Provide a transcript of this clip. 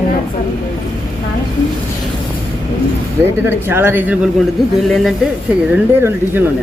Rate కూడా చాలా రీజనబుల్గా ఉంటుంది. దీనిలో ఏంటంటే రెండే రెండు డిజైన్లు ఉన్నాయి.